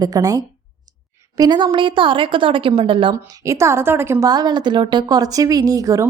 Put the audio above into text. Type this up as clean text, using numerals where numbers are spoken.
എടുക്കണേ. പിന്നെ നമ്മൾ ഈ തറയൊക്കെ തുടയ്ക്കുമ്പോണ്ടല്ലോ, ഈ തറ തുടയ്ക്കുമ്പോൾ ആ വെള്ളത്തിലോട്ട് കുറച്ച് വിനീഗറും